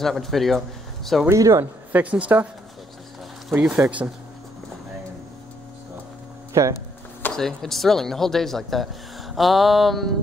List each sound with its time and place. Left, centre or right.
0.0 s speech: centre
1.3 s speech: right
1.9 s a woman's voice: right
3.7 s speech: centre
6.5 s speech: right
7.3 s speech: centre